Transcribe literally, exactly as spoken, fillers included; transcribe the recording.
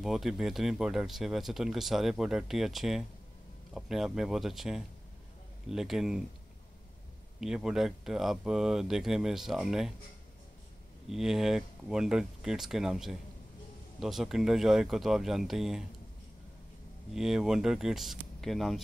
बहुत ही बेहतरीन प्रोडक्ट्स है। वैसे तो उनके सारे प्रोडक्ट ही अच्छे हैं, अपने आप में बहुत अच्छे हैं, लेकिन ये प्रोडक्ट आप देख रहे हैं मेरे सामने, ये है वंडर किड्स के नाम से। दोस्तों किंडर जॉय को तो आप जानते ही हैं, ये वंडर किड्स के नाम से।